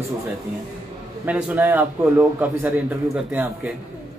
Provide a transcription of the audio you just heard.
मसरूफ़ रहती हैं? मैंने सुना है आपको लोग काफ़ी सारे इंटरव्यू करते हैं आपके।